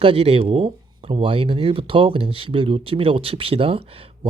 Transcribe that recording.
까지래요. 그럼 y는 1부터 그냥 11 요쯤이라고 칩시다.